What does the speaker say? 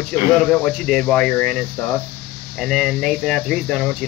A little bit what you did while you're in and stuff. And then Nathan, after he's done, I want you